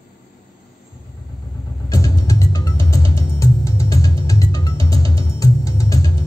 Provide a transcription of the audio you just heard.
(no speech)